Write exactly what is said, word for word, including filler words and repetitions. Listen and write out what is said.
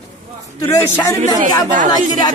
Rövşənin mən qəbuluna girə.